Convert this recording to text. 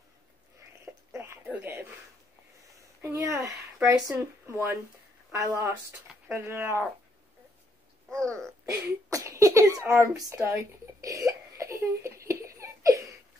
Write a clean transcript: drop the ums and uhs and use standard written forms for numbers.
Okay. And yeah, Bryson won. I lost. His arm stuck.